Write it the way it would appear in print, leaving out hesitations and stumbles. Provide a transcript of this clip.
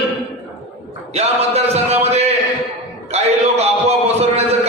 या मतदारसंघामध्ये काही लोक अफवा पसरवण्याचं.